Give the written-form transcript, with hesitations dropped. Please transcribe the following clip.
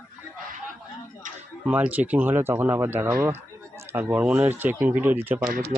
মাল চেকিং হলে তখন আবার দেখাবো। আর বর্মনের চেকিং ভিডিও দিতে পারবো কিনা।